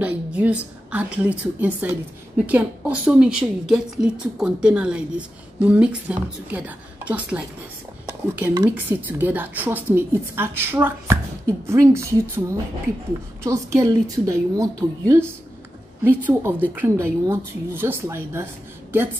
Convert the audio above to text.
That you use, add little inside it. You can also make sure you get little container like this. You mix them together just like this. You can mix it together. Trust me, it attracts, it brings you to more people. Just get little that you want to use, little of the cream that you want to use, just like that. Get.